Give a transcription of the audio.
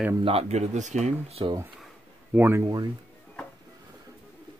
I am not good at this game, so warning, warning.